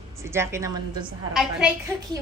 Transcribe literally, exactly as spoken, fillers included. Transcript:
Si Jackie naman doon sa harapan. I play Cookie.